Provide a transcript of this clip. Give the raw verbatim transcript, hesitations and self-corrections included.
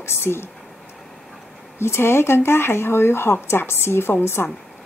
侍，而且更加係去學習侍奉神。